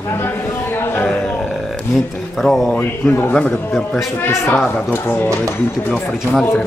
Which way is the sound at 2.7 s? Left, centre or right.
Left.